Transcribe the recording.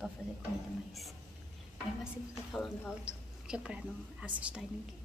Pra fazer comida, mas mesmo assim vou estar falando alto, que é pra não assustar ninguém.